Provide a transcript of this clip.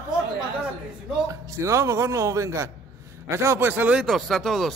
Si no, mejor no venga. Ahí estamos pues, saluditos a todos.